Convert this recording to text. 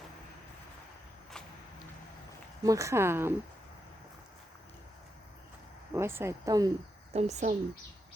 มะขาม ไว้ใส่ต้มส้ม